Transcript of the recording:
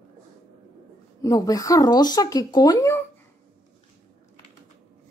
La oveja rosa, ¿qué coño?